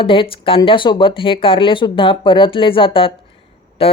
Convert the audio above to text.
मध्येच कांद्यासोबत हे कारलेसुद्धा परतले जातात. तर.